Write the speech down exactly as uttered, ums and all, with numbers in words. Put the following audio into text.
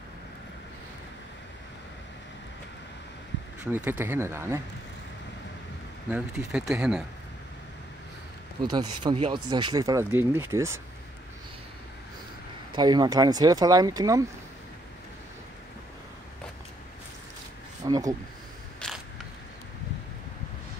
Schon die fette Henne da, ne? Eine richtig fette Henne. So, das ist von hier aus ist das schlecht, weil das gegen Licht ist. Da habe ich mal ein kleines Helferlein mitgenommen. Mal gucken.